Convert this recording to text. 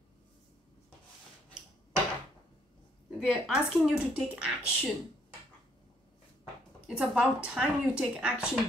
They're asking you to take action. It's about time you take action.